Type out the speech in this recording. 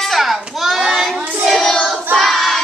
Are 1, 2, 5.